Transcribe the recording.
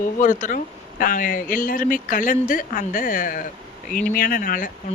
ஒவ்வொருத்தரும் எல்லாருமே கலந்து அந்த இனிமையான நாளை.